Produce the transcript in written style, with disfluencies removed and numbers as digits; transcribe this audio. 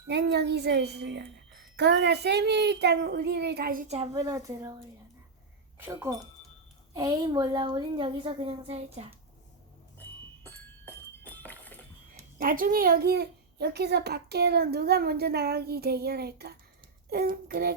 난 여기서 있으려나. 그러나 세미 일당은 우리를 다시 잡으러 들어오려나. 수고. 에이 몰라, 우린 여기서 그냥 살자. 나중에 여기서 밖으로 누가 먼저 나가기 대결할까? 응, 그래.